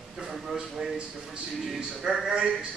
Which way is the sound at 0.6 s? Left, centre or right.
Centre.